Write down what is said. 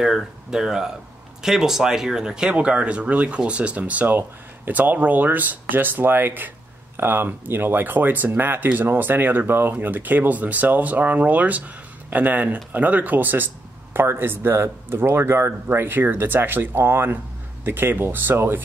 Their cable slide here and their cable guard is a really cool system. So it's all rollers, just like you know, like Hoyt's and Mathews and almost any other bow. You know, the cables themselves are on rollers. And then another cool part is the roller guard right here that's actually on the cable. So if